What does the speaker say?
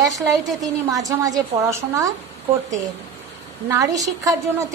Gas লাইটে তিনি মাঝে মাঝে পড়াশোনা করতেন। নারী শিক্ষার জন্য।